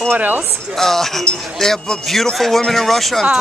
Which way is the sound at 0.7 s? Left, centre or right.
Centre.